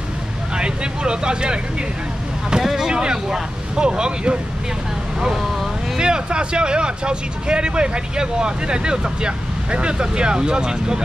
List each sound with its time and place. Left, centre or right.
0.6 s vehicle: right
2.5 s speech: centre
5.9 s speech: right